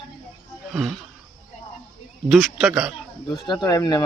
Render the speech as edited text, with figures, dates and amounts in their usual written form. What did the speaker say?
দুষ্টাকার? দোষটা তো এমনি।